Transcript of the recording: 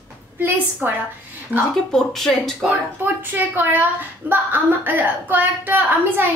Place করা, নিজেকে portrait করা, পোর্ট্রে করা, বা কয়েকটা আমি জানি।